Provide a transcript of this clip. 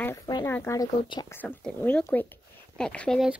Right now I gotta go check something real quick. Next video is